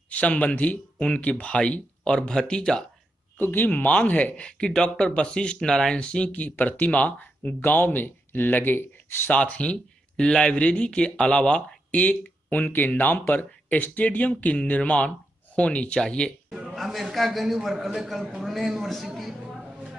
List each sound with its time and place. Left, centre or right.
0.1 s speech: centre
3.3 s speech: left
16.4 s a sound: centre
16.7 s a man's voice: centre